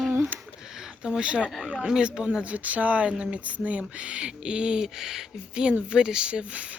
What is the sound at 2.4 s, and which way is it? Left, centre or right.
Speech, right.